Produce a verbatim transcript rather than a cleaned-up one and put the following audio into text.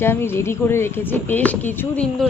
আমি রেডি করে রেখেছি বেশ কিছু দিন ধরে।